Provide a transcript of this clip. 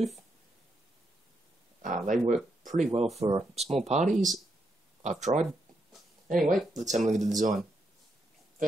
They work pretty well for small parties. I've tried. Anyway, let's have a look at the design.